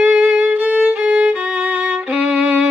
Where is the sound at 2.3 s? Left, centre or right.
Right.